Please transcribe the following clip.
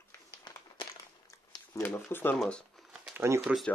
Не, на вкус нормас. Они хрустят.